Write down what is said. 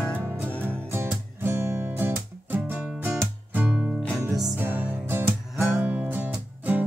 And I and the sky.